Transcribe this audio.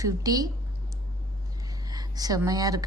50. செம்மையாக இருக்குது.